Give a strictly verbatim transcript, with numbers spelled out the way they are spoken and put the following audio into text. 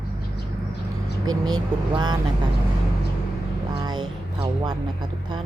เป็นมีดขุดว่านนะคะ ลายเถาวัลย์นะคะทุกท่าน